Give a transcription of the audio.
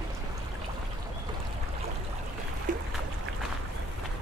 (no speech)